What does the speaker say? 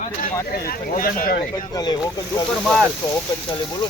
35, 39, 39, 39, 39 બોલો.